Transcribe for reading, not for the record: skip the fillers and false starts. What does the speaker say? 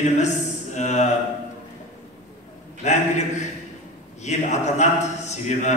Еліміз мәңгілік ел атанады, себебі.